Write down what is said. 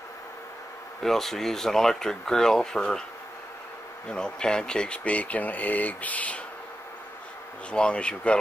We also use an electric grill for, you know, pancakes, bacon, eggs, as long as you've got